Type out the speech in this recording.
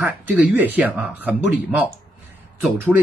看这个越线啊，很不礼貌，走出了。